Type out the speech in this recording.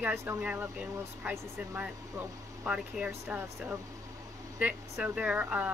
You guys know me, I love getting little surprises in my little Bodycare stuff. So they're